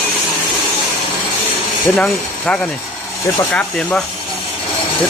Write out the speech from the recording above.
เฮ็ดหยังซักกันนี่ เฮ็ดประกับเห็นบ่ เฮ็ด